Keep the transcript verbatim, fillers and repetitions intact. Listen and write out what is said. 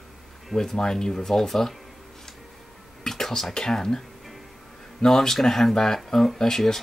With my new revolver. Because I can. No, I'm just gonna hang back. Oh, there she is.